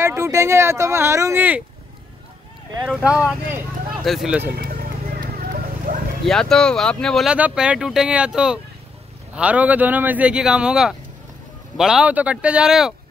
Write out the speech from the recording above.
पैर टूटेंगे या तो मैं हारूंगी। पैर उठाओ आगे। चलो चलो चलो, या तो आपने बोला था पैर टूटेंगे या तो हारोगे, दोनों में से एक ही काम होगा। बढ़ाओ तो कटते जा रहे हो।